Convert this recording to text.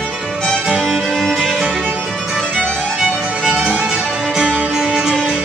(no speech)